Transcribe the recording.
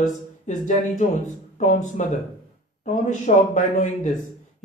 Is Jenny Jones, Tom's mother. Tom is shocked by knowing this.